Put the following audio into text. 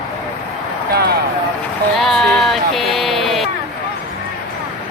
9 โอเค